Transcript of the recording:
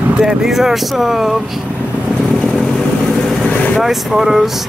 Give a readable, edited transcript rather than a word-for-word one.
Then these are some nice photos.